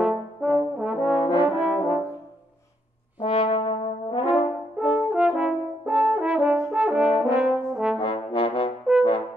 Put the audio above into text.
(no speech)